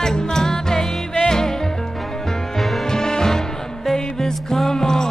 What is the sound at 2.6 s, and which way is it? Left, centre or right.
Music, centre.